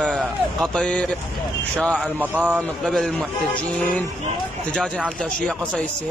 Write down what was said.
قطيع شارع المطار من قبل المحتجين احتجاجا على ترشيح قصي السهيلي.